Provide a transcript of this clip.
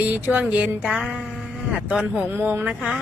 ดีช่วงเย็นจ้า ตอน6 โมงนะคะ